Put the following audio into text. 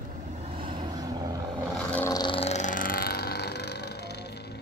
(no speech)